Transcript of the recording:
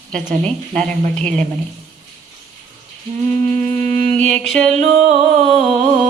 ರಚನೆ ನಾರಾಯಣ ಭಟ್ ಹಿಳ್ಳೆಮನೆ. ಯಕ್ಷಲೋ.